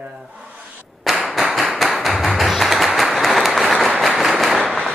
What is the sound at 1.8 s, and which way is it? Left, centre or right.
Tap, centre.